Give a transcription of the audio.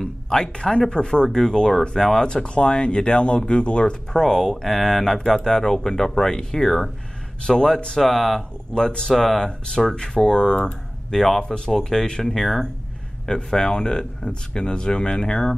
I kind of prefer Google Earth. Now, that's a client. You download Google Earth Pro, and I've got that opened up right here. So let's search for the office location here. It found it. It's going to zoom in here.